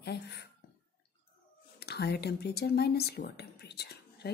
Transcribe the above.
F, higher temperature minus lower temperature, right?